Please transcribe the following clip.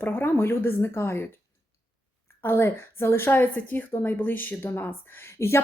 Програми люди зникають. Але залишаються ті, хто найближчі до нас. І я